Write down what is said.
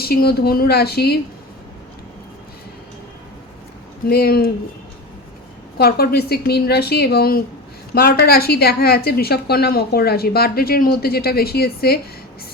সিংহ, ধনু রাশি, কর্কট, বৃশ্চিক, মীন রাশি এবং 12টা রাশি দেখা যাচ্ছে বৃষভ, কন্যা, মকর রাশি। বার্থডেটের মধ্যে যেটা বেশি এসছে।